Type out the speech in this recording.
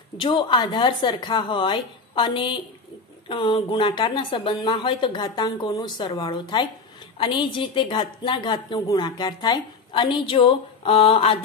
જો આધાર સરખા હોય અને ગુણાકારના સંબંધમાં હોય તો ઘાતાંકોનો સરવાળો થાય અને એ જ રીતે ઘાતના ઘાતનો ગુણાકાર થાય. અને જો આધાર